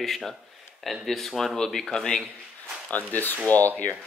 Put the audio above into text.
Krishna, and this one will be coming on this wall here.